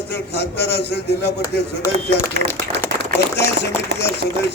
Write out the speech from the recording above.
असेल, खासदार असेल, जिल्हा परिषद सदस्य असेल, पंचायत समितीचा सदस्य.